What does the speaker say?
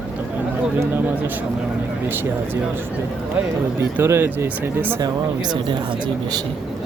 তবে মাগরিব নামাজের সময় অনেক বেশি হাজি আসবে। তবে ভিতরে যে সাইডে সেওয়া ওই সাইডে হাজি বেশি।